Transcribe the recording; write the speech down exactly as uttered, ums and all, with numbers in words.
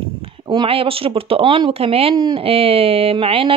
ومعايا بشر برتقان، وكمان آه معانا.